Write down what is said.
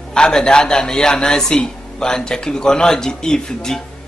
Abɛdaadaa ne yere anaasɛ wankyɛke bi kɔ na ɔgye Eve di.